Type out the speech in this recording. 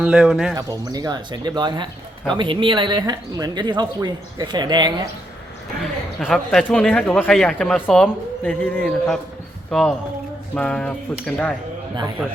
เลยวันนี้ ครับผมวันนี้ก็เสร็จเรียบร้อยนะฮะ ครับ ก็ไม่เห็นมีอะไรเลยฮะ เหมือนกับที่เขาคุยแต่แค่แดงฮะ นะครับ แต่ช่วงนี้ถ้าเกิดว่าใครอยากจะมาซ้อมในที่นี่นะครับ ก็มาฝึกกันได้ ได้ครับ เปิด